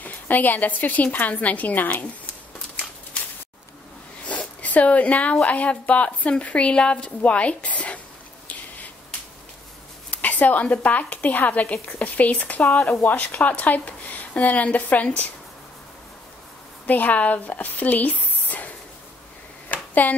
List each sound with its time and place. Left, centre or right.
0.0 s a woman's voice: left
4.3 s speech: left
10.1 s a woman's voice: left
16.8 s speech: left
19.7 s a sound: left